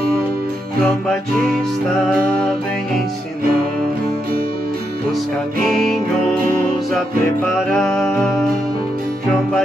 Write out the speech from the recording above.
João Batista vem ensinar os caminhos a preparar. João.